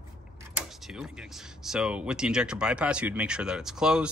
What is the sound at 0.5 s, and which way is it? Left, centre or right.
Speech, centre.